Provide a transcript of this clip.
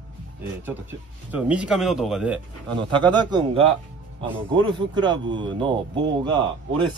ちょっと短めの動画で、高田くんが、ゴルフクラブの棒が折れそ